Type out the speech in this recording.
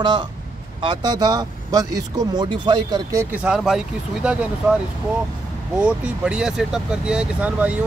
आता था, बस इसको मॉडिफाई करके किसान भाई की सुविधा के अनुसार इसको बहुत ही बढ़िया सेटअप कर दिया है किसान भाइयों।